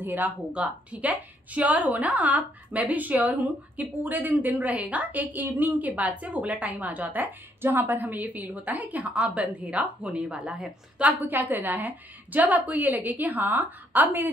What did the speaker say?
अंधेरा होगा, ठीक है। श्योर हो ना आप? मैं भी श्योर हूं कि पूरे दिन दिन रहेगा, एक इवनिंग के बाद से वो वाला टाइम आ जाता है जहां पर हमें ये फील होता है कि हाँ अब अंधेरा होने वाला है। तो आपको क्या करना है, जब आपको ये लगे कि हाँ अब मेरे